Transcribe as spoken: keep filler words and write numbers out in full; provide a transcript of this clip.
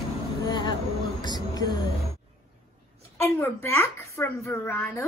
That looks good. And we're back from Verano.